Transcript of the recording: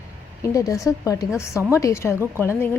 இந்த டெசர்ட் பார்த்தீங்கன்னா செம்ம டேஸ்ட்டாக இருக்கும். குழந்தைங்களும்.